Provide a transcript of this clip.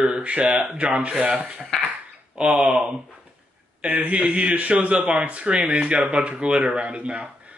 John Shaft. And he just shows up on screen and he's got a bunch of glitter around his mouth.